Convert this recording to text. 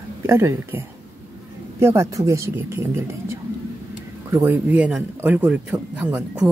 뼈를 이렇게 뼈가 두 개씩 이렇게 연결되어 있죠. 그리고 위에는 얼굴을 한 건.